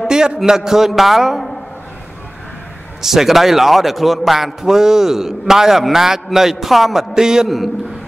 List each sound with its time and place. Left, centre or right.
0.5 s a man's voice: centre
3.0 s a man's voice: centre
7.4 s a man's voice: centre